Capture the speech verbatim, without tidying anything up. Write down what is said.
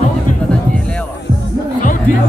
Anajielewa.